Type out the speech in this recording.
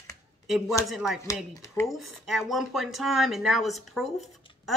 It wasn't like maybe proof at one point in time, and now it's proof.